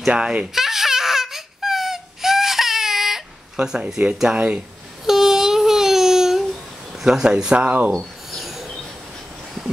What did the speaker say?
ใจ ฟ้าใสเสียใจ ฟ้าใสเศร้า